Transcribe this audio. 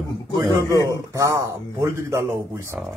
뭐 이런 거 다 벌들이 날라오고 있습니다.